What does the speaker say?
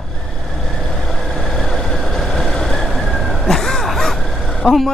Oh my.